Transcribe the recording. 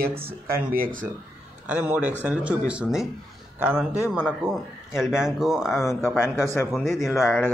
CoinBX అనే మూడు ఎక్స్చేంజ్లు చూపిస్తుంది. కానంటే మనకు ఎల్ బ్యాంకు ఇంకా pan card safe ఉంది, దీనిలో యాడ్.